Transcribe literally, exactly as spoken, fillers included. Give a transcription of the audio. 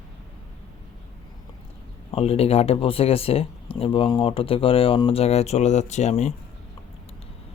Already ঘাটে পৌঁছে গেছে এবং অটোতে করে অন্য জায়গায় চলে যাচ্ছি আমি।